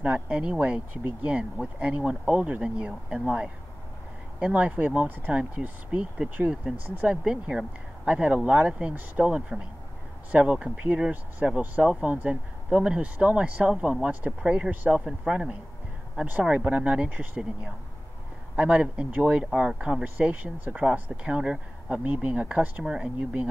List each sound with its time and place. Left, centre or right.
0.0 s speech: centre
14.7 s speech: right
15.0 s speech: centre
18.6 s speech: centre